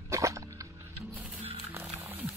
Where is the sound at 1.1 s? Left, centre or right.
Right.